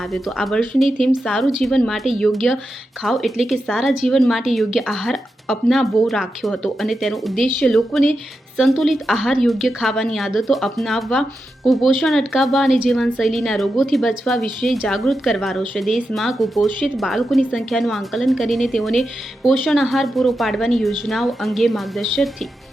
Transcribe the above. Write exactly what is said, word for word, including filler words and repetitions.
આવ્યો હતો. આ વર્ષની થીમ "સારું જીવન માટે યોગ્ય ખાઓ", એટલે કે સારા જીવન માટે યોગ્ય આહાર અપનાવવો રાખ્યો હતો અને તેનો ઉદ્દેશ્ય લોકોને સંતુલિત આહાર, યોગ્ય ખાવાની આદતો અપનાવવા, કુપોષણ અટકાવવા અને જીવનશૈલીના રોગોથી બચવા વિશે જાગૃત કરવાનો છે. દેશમાં કુપોષિત બાળકોની સંખ્યાનું આકલન કરીને તેઓને પોષણ આહાર પૂરો પાડવાની યોજનાઓ અંગે માર્ગદર્શનથી.